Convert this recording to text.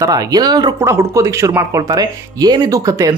ತರ ಎಲ್ಲರೂ ಕೂಡ ಹುಡ್ಕೋದಿಕ್ ಶುರು ಮಾಡ್ಕೊಳ್ತಾರೆ, ಏನಿದು ಕತೆ.